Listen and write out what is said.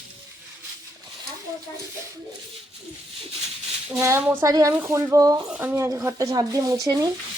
হ্যাঁ মশারি আমি খুলবো, আমি আগে ঘরটা ঝাঁট দিয়ে মুছে নিই।